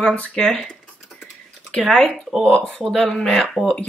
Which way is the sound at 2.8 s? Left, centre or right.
Centre.